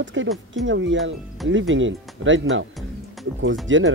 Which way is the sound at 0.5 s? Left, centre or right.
Right.